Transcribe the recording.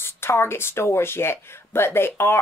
Target stores yet, but they are